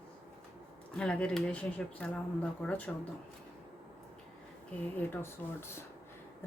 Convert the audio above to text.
అలాగే రిలేషన్షిప్స్ ఎలా ఉందో కూడా చూద్దాం. Okay, eight of swords.